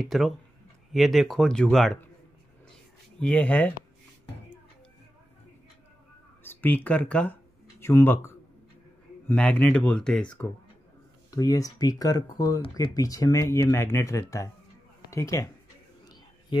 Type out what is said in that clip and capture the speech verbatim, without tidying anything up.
मित्रों, ये देखो जुगाड़, ये है स्पीकर का चुंबक, मैग्नेट बोलते हैं इसको। तो ये स्पीकर को के पीछे में ये मैग्नेट रहता है, ठीक है। ये।